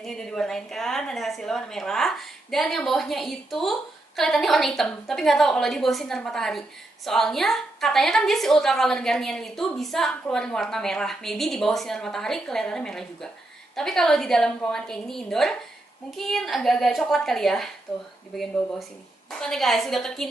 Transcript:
Ini udah diwarnain kan, ada hasilnya warna merah. Dan yang bawahnya itu kelihatannya warna hitam, tapi nggak tahu kalau di bawah sinar matahari. Soalnya katanya kan dia si Ultra Color Garnier itu bisa keluarin warna merah. Maybe di bawah sinar matahari kelihatannya merah juga. Tapi kalau di dalam ruangan kayak gini indoor, mungkin agak-agak coklat kali ya. Tuh, di bagian bawah-bawah sini. Gimana guys, udah.